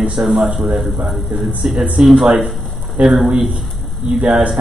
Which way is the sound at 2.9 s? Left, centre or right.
Centre.